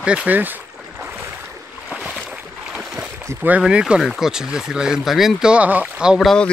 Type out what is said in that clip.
Peces. Y puedes venir con el coche, es decir, el ayuntamiento ha obrado de